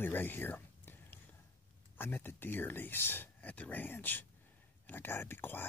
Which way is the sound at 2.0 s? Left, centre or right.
Left.